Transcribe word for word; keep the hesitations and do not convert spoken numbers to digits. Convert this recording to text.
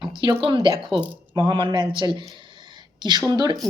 কীরকম দেখো মহামান্য অ্যাঞ্চেল, কি সুন্দর।